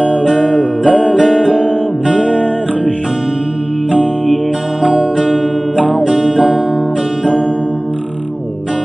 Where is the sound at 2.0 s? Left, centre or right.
Right.